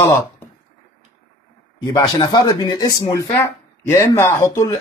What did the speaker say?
غلط. يبقى عشان افرق بين الاسم والفعل، يا اما أحط له.